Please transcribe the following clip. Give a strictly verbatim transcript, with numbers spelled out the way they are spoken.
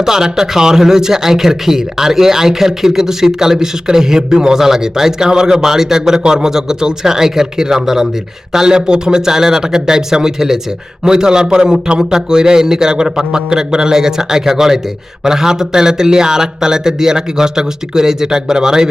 তো আর একটা খাওয়ার হলো হচ্ছে আইখের ক্ষীর। আর এই আইখের ক্ষীর কিন্তু শীতকালে বিশেষ করে হেভি মজা লাগে। তাই আজকে আমার বাড়িতে একবারে কর্মযজ্ঞ চলছে আইখের ক্ষীর রান্দা রান্ধির। তাহলে প্রথমে চাইলের আটাকে ডাইপসা মই ফেলেছে, মই ফেলার পরে মুঠা মুঠা কইরা এমনি করে একবারে পাক পাক করে একবারে লেগেছে আইখা গড়াইতে, মানে হাতের তালাতে লিয়ে আর এক তালাতে দিয়ে নাকি ঘষটা ঘষটি করে যেটা একবারে বাড়াইবে।